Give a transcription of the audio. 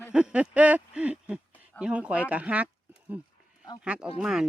นี่ของข่อยก็หัก หักออกมา